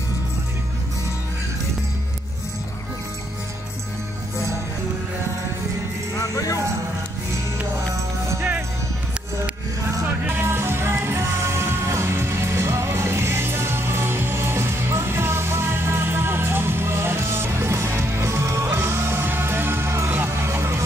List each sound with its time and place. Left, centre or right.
6.1 s music: left
8.4 s music: right
10.0 s music: right